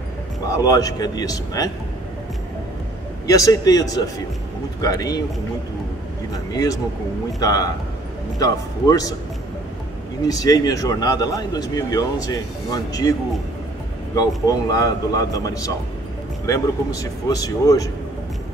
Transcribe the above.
Qual a lógica disso, né? E aceitei o desafio, com muito carinho, com muito dinamismo, com muita, muita força. Iniciei minha jornada lá em 2011, no antigo galpão lá do lado da Marisol. Lembro como se fosse hoje.